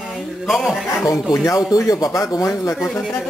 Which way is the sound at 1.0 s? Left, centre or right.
Left.